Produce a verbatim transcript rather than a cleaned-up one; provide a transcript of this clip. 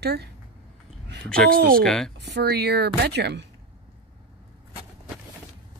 oh, Projects the sky. For your bedroom.